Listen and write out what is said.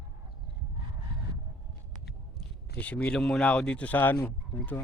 Sumilong muna ako dito sa ano. Ito.